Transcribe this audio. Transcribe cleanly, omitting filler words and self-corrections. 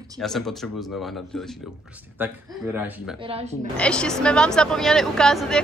Já sem potřebuju znova na delší dobu prostě. Tak vyrážíme. Vyrážíme. Ještě jsme vám zapomněli ukázat, jak